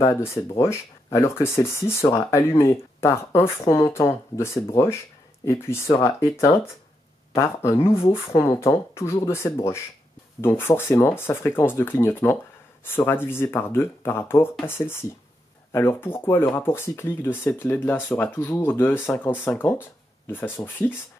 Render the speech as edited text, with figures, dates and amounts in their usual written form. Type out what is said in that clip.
Bas de cette broche, alors que celle-ci sera allumée par un front montant de cette broche et puis sera éteinte par un nouveau front montant toujours de cette broche. Donc forcément, sa fréquence de clignotement sera divisée par deux par rapport à celle-ci. Alors pourquoi le rapport cyclique de cette LED-là sera toujours de 50-50, de façon fixe?